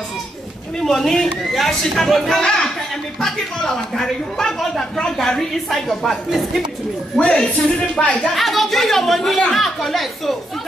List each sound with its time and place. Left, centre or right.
0.7 s a woman's voice: centre
7.2 s speech: centre
8.4 s a woman's voice: centre